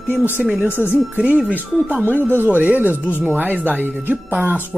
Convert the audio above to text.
Temos semelhanças incríveis com o tamanho das orelhas dos moais da Ilha de Páscoa,